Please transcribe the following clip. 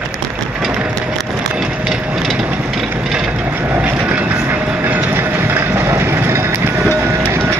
(no speech)